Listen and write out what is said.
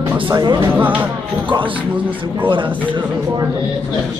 Possa elevar o cosmos no seu coração.